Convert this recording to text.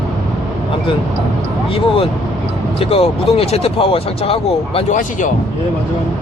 아무튼 이 부분 제거 무동력 제트파워 장착하고 만족하시죠? 예, 만족합니다.